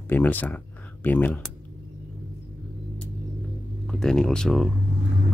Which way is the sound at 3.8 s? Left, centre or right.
Centre.